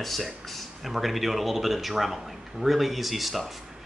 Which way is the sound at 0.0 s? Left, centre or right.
Centre.